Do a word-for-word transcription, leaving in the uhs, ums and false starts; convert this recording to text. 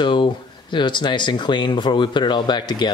So, so it's nice and clean before we put it all back together.